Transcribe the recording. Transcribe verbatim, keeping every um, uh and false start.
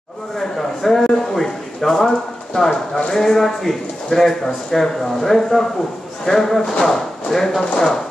Amb la dreta, set, vuit, davant, tall, darrere, aquí, dreta, esquerra, dreta, hook, esquerra, esquerra, dreta, esquerra.